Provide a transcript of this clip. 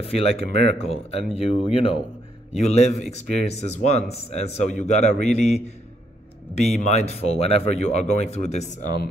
Feel like a miracle. And you live experiences once, and so you gotta really be mindful whenever you are going through this.